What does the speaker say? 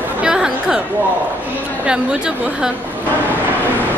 因为很渴，忍不住不喝。